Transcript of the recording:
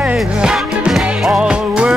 All.